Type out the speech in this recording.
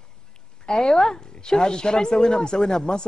أيوه شوف. هذه ترى مسوينها بمصر.